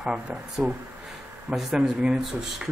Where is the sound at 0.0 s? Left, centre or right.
Centre.